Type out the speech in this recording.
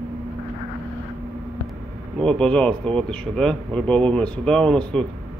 Ну вот, пожалуйста, вот еще, да, рыболовная суда у нас тут.